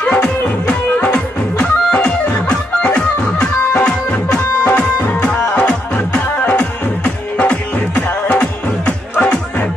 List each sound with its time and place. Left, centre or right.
0.0 s music: left